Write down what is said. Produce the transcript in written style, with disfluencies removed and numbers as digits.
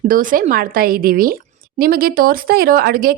ದೋಸೆ ಮಾಡ್ತಾ ಇದ್ದೀವಿ. ನಿಮಗೆ ತೋರಿಸ್ತಾ ಇರೋ ಅಡುಗೆ.